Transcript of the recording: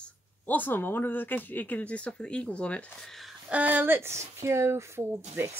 Awesome. I wonder if they're going to do stuff with eagles on it. Let's go for this.